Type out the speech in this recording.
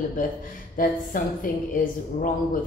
Lilibeth that something is wrong with